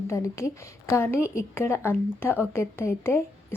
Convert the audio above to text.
చూడడానికి. కానీ ఇక్కడ అంతా ఒక ఎత్తు అయితే.